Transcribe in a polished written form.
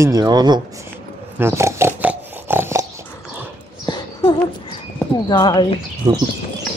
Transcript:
Ono. Dai.